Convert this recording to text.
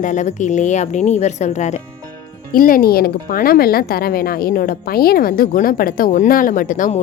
அளவுக்கு இல்லையே அப்படின்னு இவர் சொல்கிறாரு. இல்லை, நீ எனக்கு பணமெல்லாம் தர வேணாம், என்னோட பையனை வந்து குணப்படுத்த உன்னால் மட்டும்தான்.